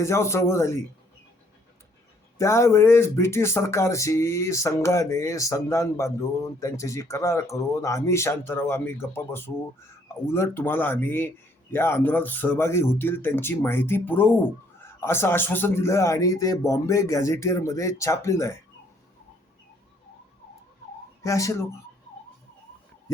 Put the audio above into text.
बजाव चळवळ झाली, त्यावेळेस ब्रिटिश सरकारशी संघाने संधान बांधून त्यांच्याशी करार करून आम्ही शांत राहू, आम्ही गप्प बसू, उलट तुम्हाला आम्ही या आंदोलनात सहभागी होतील त्यांची माहिती पुरवू असं आश्वासन दिलं आणि ते बॉम्बे गॅझेटियरमध्ये छापलेलं आहे. हे असे लोक.